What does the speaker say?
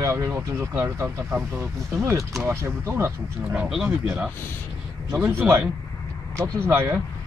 Ja wiem o tym doskonale, że tam to funkcjonuje, tylko właśnie jakby to u nas funkcjonowało. Kto go wybiera? No więc słuchaj, to przyznaję.